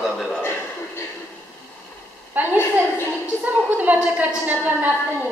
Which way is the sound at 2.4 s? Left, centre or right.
Right.